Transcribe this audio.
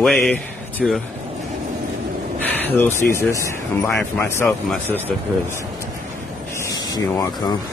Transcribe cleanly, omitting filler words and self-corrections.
Way to Little Caesars. I'm buying for myself and my sister because she didn't want to come.